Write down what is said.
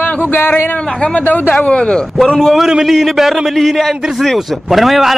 Aan ku gaaray inaan maxkamadda u dacwoodo. Warun waawena ma lihiini, beerna ma lihiini, aan dirsidii USA. Warnimaya.